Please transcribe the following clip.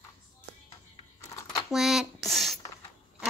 Went.